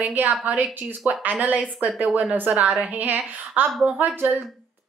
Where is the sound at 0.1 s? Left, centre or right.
Right.